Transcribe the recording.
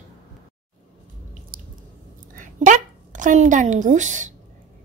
Duck climbed on Goose.